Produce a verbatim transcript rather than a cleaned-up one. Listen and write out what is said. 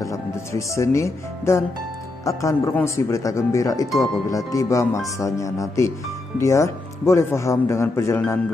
Dalam industri seni dan akan berkongsi berita gembira itu apabila tiba masanya nanti. Dia boleh faham dengan perjalanan.